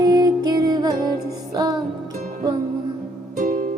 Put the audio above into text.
Geri verdi sanki bana.